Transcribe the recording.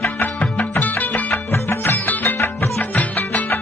(no speech)